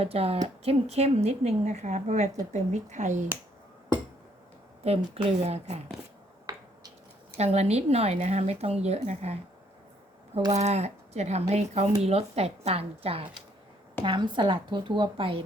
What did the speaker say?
จะเข้มๆนิดนึงนะคะเพราะว่าจะเติมพริกไทย เติมเกลือค่ะ อย่างละนิดหน่อยนะคะ ไม่ต้องเยอะนะคะ เพราะว่าจะทำให้เขามีรสแตกต่างจากน้ำสลัดทั่ว ๆ ไป